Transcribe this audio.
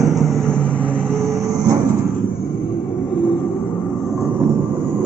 (no speech)